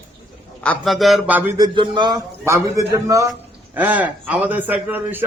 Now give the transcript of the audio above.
আপনাদের ভাবিদের জন্য, হ্যাঁ, আমাদের সেক্রেটারি।